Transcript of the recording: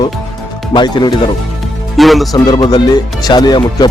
ಮಾಹಿತಿ ನೀಡಿದರು. ಈ ಒಂದು ಸಂದರ್ಭದಲ್ಲಿ ಶಾಲೆಯ ಮುಖ್ಯ.